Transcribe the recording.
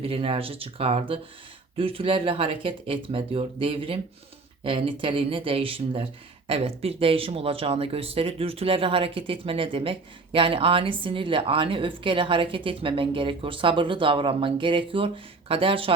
Bir enerji çıkardı. Dürtülerle hareket etme diyor. Devrim niteliğine değişimler. Evet, bir değişim olacağını gösteriyor. Dürtülerle hareket etme ne demek? Yani ani sinirle, ani öfkeyle hareket etmemen gerekiyor. Sabırlı davranman gerekiyor. Kader.